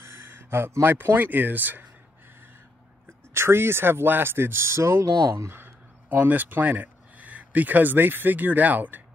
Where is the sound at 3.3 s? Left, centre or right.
Right.